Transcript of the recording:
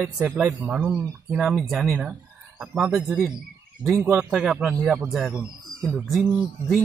Safe life মানুন কিনা আমি জানি না। আপনাদের যদি ড্রিঙ্ক করার থাকে আপনার নিরাপদ জায়গা করুন, কিন্তু ড্রিঙ্ক।